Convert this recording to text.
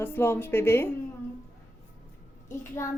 Nasıl olmuş bebeğim? İkram.